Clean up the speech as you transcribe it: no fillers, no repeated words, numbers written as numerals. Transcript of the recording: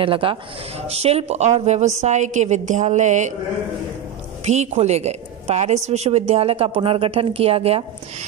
लगा। शिल्प और व्यवसाय के विद्यालय भी खोले गए। पेरिस विश्वविद्यालय का पुनर्गठन किया गया।